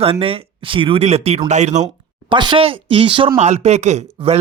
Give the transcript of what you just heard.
തന്നെ ഷിരൂരിലെത്തിയിട്ടുണ്ടായിരുന്നു. പക്ഷേ ഈശ്വർ മാൽപേക്ക്